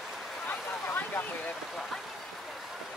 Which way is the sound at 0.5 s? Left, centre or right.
Left.